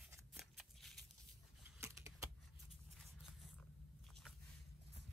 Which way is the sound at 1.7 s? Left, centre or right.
Centre.